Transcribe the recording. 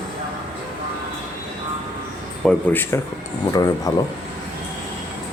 পরিষ্কার, মোটামুটি ভালো।